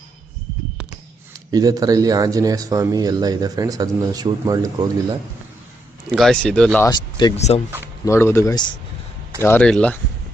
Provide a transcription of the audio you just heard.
ಇದೇ ಥರ ಇಲ್ಲಿ ಆಂಜನೇಯ ಸ್ವಾಮಿ ಎಲ್ಲ ಇದೆ ಫ್ರೆಂಡ್ಸ್. ಅದನ್ನು ಶೂಟ್ ಮಾಡ್ಲಿಕ್ಕೆ ಹೋಗಲಿಲ್ಲ ಗಾಯ್ಸ್. ಇದು ಲಾಸ್ಟ್ ಎಕ್ಸಾಮ್ ನೋಡ್ಬೋದು ಗಾಯ್ಸ್, ಯಾರೂ ಇಲ್ಲ.